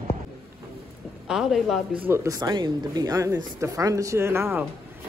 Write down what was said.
All they lobbies look the same, to be honest. The furniture and all.